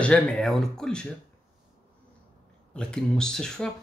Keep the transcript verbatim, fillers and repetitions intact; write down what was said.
جامع يعاونك كل شيء، ولكن المستشفى.